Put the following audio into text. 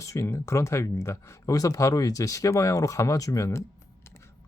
수 있는 그런 타입입니다. 여기서 바로 이제 시계 방향으로 감아주면은.